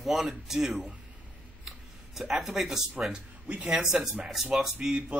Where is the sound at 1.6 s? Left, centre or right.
Centre.